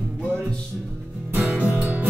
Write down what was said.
What it should.